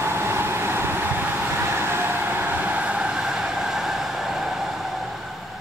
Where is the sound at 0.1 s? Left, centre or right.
Right.